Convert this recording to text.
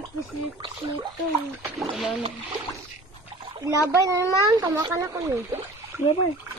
Ilabay na naman, tamakan ako ni. Labay.